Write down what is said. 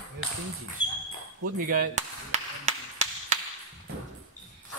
Gut, Miguel.